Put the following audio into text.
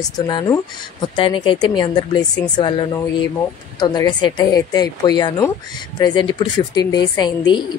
చేస్తున్నాను. మొత్తానికైతే మీ అందరి బ్లెస్సింగ్స్ వల్లనో ఏమో తొందరగా సెట్ అయితే అయిపోయాను. ప్రజెంట్ ఇప్పుడు 15 డేస్ అయింది.